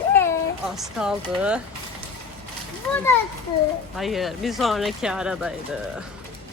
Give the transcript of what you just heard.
Az kaldı. Burası. Hayır, bir sonraki aradaydı.